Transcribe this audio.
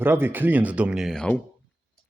Prawie klient do mnie jechał.